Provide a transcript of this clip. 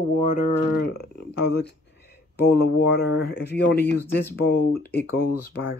Water, another bowl of water. If you only use this bowl, it goes by